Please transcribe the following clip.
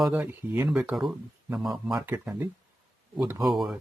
ಏನು ಬೇಕಾದ್ರೂ ನಮ್ಮ ಮಾರ್ಕೆಟ್ನಲ್ಲಿ ಉದ್ಭವ.